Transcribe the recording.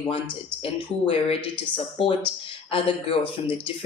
Wanted and who were ready to support other girls from the different